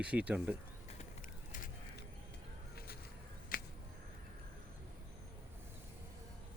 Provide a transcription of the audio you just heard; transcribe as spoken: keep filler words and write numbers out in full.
വീശിയിട്ടുണ്ട്.